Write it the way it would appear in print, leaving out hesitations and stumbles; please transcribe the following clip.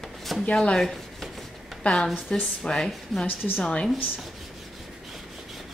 Yellow bands this way, nice designs.